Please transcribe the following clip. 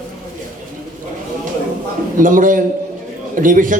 നമ്മുടെ ഡിവിഷൻ.